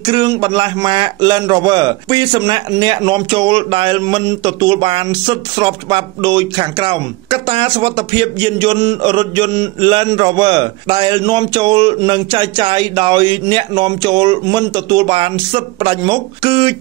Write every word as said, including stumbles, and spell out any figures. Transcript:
គ្រឿងបន្លាស់ម៉ាក Land Rover ពីសំណាក់អ្នកនាំចូលដែលមិនទទួលបានសិទ្ធិស្របច្បាប់ដូចខាងក្រោម។ កត្តាសុវត្ថិភាពយានយន្តរថយន្ត Land Rover ដែលនាំចូលនិងចែកចាយដោយអ្នកនាំចូលមិនទទួលបានសិទ្ធិផ្ដាច់មុខគឺ